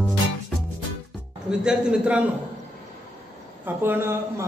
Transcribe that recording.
विद्यार्थी मित्रांनो, आपण.